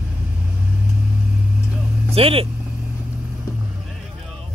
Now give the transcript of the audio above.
Send it. There you go.